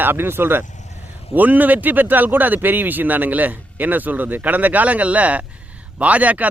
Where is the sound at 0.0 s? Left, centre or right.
Right.